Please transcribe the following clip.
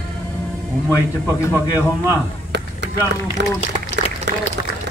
Homai te pakipaki e hoa mā. Big round of applause.